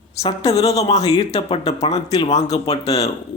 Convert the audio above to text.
சட்டவிரோதமாக ஈட்டப்பட்ட பணத்தில் வாங்கப்பட்ட.